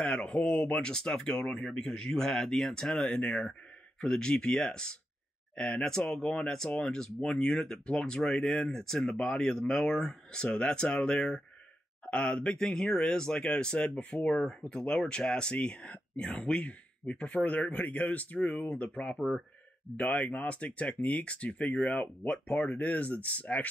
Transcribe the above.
Had a whole bunch of stuff going on here because you had the antenna in there for the GPS. And that's all gone. That's all in just one unit that plugs right in. It's in the body of the mower. So that's out of there. The big thing here is, like I said before, with the lower chassis, you know, we prefer that everybody goes through the proper diagnostic techniques to figure out what part it is that's actually